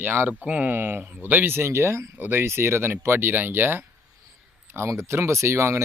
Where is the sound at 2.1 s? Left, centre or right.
Right.